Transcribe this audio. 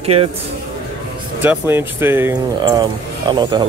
It. Definitely interesting. I don't know what the hell.